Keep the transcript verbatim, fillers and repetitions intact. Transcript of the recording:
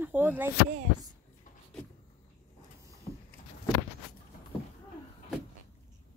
Hold like this.